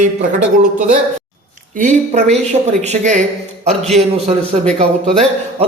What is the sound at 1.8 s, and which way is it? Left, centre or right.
A woman's voice, right.